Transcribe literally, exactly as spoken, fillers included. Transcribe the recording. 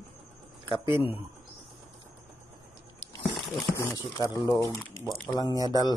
Kapin. Tapos kini si Carlo, wa pa lang niya dal.